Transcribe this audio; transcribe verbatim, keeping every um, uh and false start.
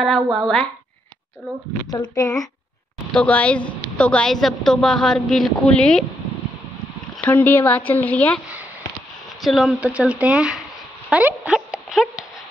हुआ हुआ है। चलो चलते हैं। तो गाइस तो गाइस अब तो बाहर बिल्कुल ही ठंडी हवा चल रही है। चलो हम तो चलते हैं। अरे हट हट।